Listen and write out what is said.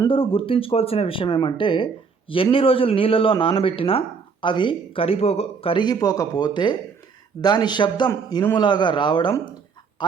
అందరూ గుర్తుంచుకోవాల్సిన విషయం ఏమంటే, ఎన్ని రోజులు నీళ్ళలో నానబెట్టినా అవి కరిగిపోకపోతే దాని శబ్దం ఇనుములాగా రావడం.